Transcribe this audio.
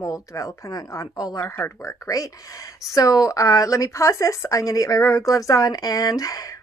Mold developing on all our hard work, right? So let me pause this. I'm going to get my rubber gloves on and